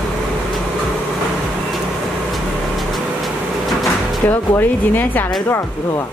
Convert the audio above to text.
这个锅里今天下了多少猪头啊？